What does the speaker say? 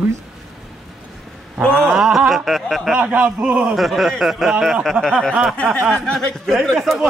Ah, vagabundo! Vem com essa.